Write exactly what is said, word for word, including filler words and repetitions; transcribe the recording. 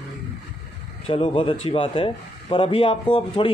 चलो बहुत अच्छी बात है। पर अभी आपको अब थोड़ी।